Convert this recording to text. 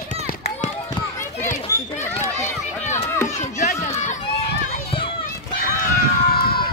Çocuğa geldi.